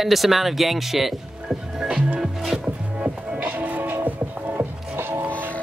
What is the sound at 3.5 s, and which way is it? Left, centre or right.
Music, right.